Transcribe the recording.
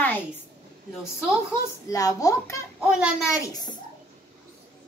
Eyes? ¿Los ojos, la boca o la nariz?